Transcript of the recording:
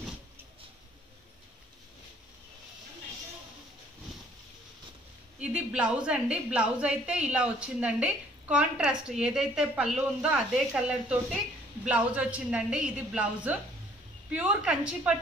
ఇది బ్లౌజ్ అండి. బ్లౌజ్ అయితే ఇలా వచ్చిందండి. కాంట్రాస్ట్ ఏదైతే పళ్ళు ఉందో అదే కలర్ తోటి బ్లౌజ్ వచ్చిందండి. ఇది బ్లౌజ్ ప్యూర్ కంచిపట్టు.